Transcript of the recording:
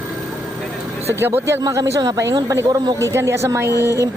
So gikabutyag, mga kamisor, nga paingon pa ni Ormoc gikan diya sa may.